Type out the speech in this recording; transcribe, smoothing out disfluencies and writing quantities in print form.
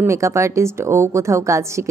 Makeup artist, ও কোথাও কাজ শিখে।